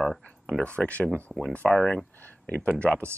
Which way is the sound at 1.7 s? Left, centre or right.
Centre.